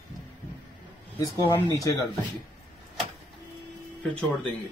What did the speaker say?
इसको हम नीचे कर देंगे, फिर छोड़ देंगे।